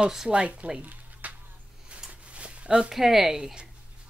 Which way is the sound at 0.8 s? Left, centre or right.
Right.